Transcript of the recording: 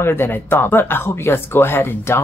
Than I thought. But I hope you guys go ahead and download.